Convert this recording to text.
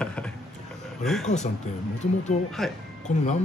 あれ、岡さんってもともとこの難